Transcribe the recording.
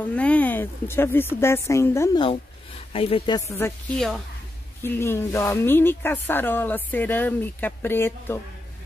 Né? Não tinha visto dessa ainda, não. Aí vai ter essas aqui, ó. Que lindo, ó. Mini caçarola cerâmica preto.